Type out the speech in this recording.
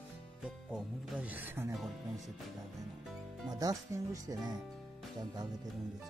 結構難しいですよね、これペンシットで上げるの。まあ、ダスティングしてね、ちゃんと上げてるんです。